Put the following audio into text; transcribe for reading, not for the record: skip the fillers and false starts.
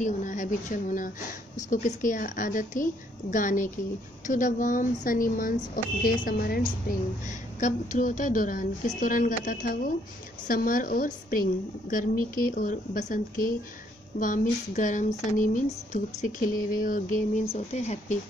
होना, हैबिचुअल होना। उसको किसकी आदत थी? गाने की। Through the warm sunny months of gay summer and spring. कब थ्रू होता है? दौरान। किस दौरान गाता था वो? समर और स्प्रिंग, गर्मी के और बसंत के। वार्म मीन्स गर्म, सनी मीन्स धूप से खिले हुए और गे मीन्स होते हैं हैप्पी।